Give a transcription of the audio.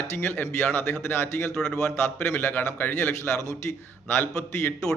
Attingal MP ആണ്. അദ്ദേഹത്തിന് ആറ്റിങ്ങൽ തുടരുവാൻ താല്പര്യമില്ല. കാരണം കഴിഞ്ഞ ഇലക്ഷനിൽ 648.